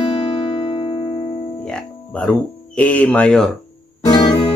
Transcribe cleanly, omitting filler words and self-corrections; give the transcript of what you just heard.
Ya, baru E mayor.